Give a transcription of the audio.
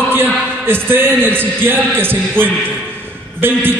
Esté en el sitial que se encuentre.